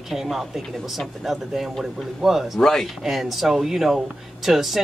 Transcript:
Came out thinking it was something other than what it really was. Right. And so, you know, to